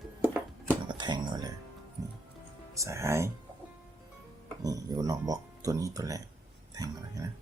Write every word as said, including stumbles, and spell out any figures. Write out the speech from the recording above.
แล้วก็แทงเข้าไปเลยนี่ สาย นี่อยู่นอกบล็อกตัวนี้ตัวแรกแทงเข้าไปนะ